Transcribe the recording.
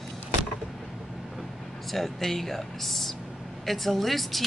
So there you go. It's a loose tea.